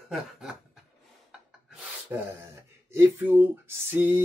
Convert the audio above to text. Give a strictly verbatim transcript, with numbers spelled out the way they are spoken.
Uh, if you see.